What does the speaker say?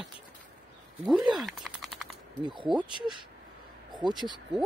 Гулять. Не хочешь? Хочешь?